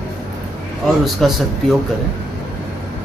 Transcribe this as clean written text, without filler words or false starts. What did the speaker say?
और उसका सदुपयोग करें।